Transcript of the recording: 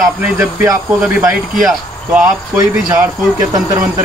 आपने जब भी आपको कभी बाइट किया तो आप कोई भी झाड़ फूक या तंत्र मंत्र।